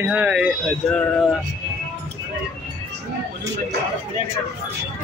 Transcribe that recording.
हाय अदा।